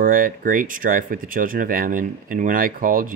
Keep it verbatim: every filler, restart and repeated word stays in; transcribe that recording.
Were at great strife with the children of Ammon, and when I called